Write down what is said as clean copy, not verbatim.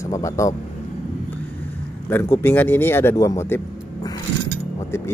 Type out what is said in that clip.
Sama batok. Dan kupingan ini ada dua motif. Motif.